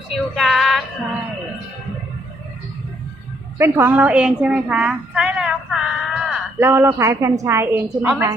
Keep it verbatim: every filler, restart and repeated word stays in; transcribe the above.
ชิวๆกัน ใช่ เป็นของเราเองใช่ไหมคะ ใช่แล้วค่ะ เราเราขายแฟรนไชส์เองใช่ไหม อ๋อไม่ คะ